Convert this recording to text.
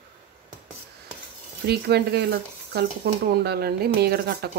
ఫ్రీక్వెంట్గా ఇలా కలుపుకుంటూ ఉండాలండి, మీగడ కట్టకుండా.